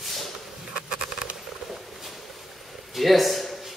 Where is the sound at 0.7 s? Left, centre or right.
Centre.